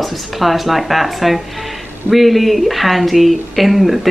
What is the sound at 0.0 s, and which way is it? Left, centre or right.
Speech, centre.